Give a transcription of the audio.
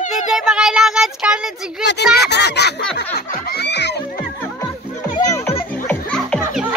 Hindi pa kailangan Scarlett si Greta.